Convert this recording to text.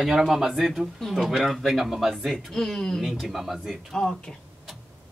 Nyora Mama Zetu, tokwirana tote ng'a Mama Zetu. Ninki Mama Zetu? Okay.